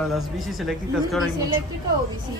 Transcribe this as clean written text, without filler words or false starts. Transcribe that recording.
Las bicis eléctricas que ahora hay Bici mucho. eléctrica o bici.